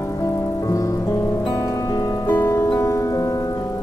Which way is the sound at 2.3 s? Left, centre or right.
Left.